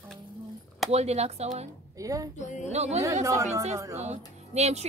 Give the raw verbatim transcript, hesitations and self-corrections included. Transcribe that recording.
Mm-hmm. Goldilocks one? Yeah. No, Goldilocks no, no, princess. No, no, no. Name three.